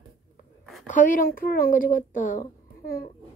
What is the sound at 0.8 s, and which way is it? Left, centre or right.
Speech, left.